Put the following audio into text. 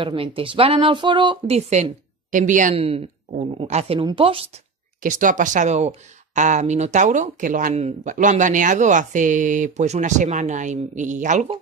Van al foro, dicen, hacen un post, que esto ha pasado a Minotauro, que lo han baneado hace pues una semana y algo.